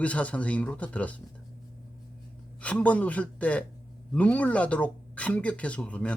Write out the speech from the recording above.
의사 선생님으로부터 들었습니다. 한 번 웃을 때 눈물 나도록 감격해서 웃으면